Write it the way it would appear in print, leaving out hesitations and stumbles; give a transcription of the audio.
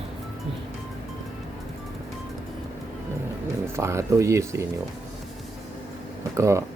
หนึ่งฝาตู้24 นิ้ว แล้วก็